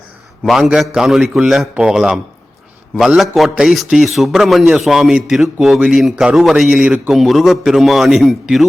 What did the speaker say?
வாங்க காணொலிக்குள்ள போகலாம். வல்லக்கோட்டை ஸ்ரீ சுப்பிரமணிய சுவாமி திருக்கோவிலின் கருவறையில் இருக்கும் முருகப்பெருமானின் திரு